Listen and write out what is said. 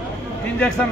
Injection.